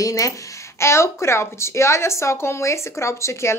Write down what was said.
Né? É o cropped. E olha só como esse cropped aqui é